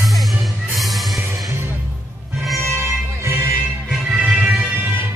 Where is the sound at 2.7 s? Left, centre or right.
Right.